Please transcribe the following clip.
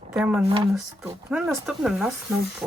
Тема на наступне. Наступне в нас сноуборд.